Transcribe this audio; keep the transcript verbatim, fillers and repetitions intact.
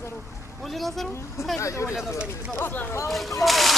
Оля Назарук? Хай буде Оля Назарук.